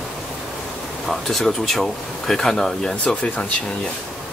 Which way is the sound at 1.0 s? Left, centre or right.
Centre.